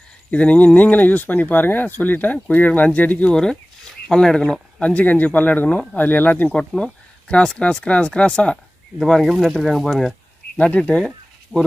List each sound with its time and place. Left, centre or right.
0.3 s speech: left
3.3 s speech: centre
4.5 s speech: left
6.5 s speech: centre
9.2 s speech: centre
10.6 s speech: left
11.5 s speech: centre